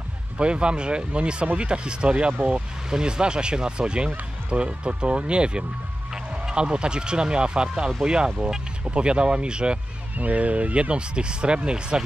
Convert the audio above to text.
Powiem wam, że no niesamowita historia, bo to nie zdarza się na co dzień, to nie wiem. Albo ta dziewczyna miała farta, albo ja, bo opowiadała mi, że jedną z tych srebrnych.